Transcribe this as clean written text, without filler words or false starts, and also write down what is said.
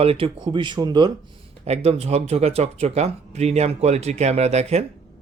Quality খুবই সুন্দর, একদম ঝকঝকা চকচকা প্রিমিয়াম কোয়ালিটির ক্যামেরা দেখেন।